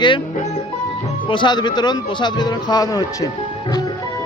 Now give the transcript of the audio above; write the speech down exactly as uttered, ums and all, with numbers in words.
প্রসাদ বিতরণ, প্রসাদ বিতরণ খাওয়ানো হচ্ছে।